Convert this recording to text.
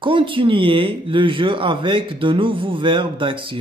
Continuez le jeu avec de nouveaux verbes d'action.